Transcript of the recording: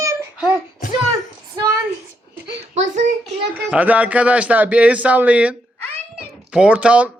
Ha, soğan, soğan. Basın plakası. Hadi arkadaşlar, bir el sallayın. Portal.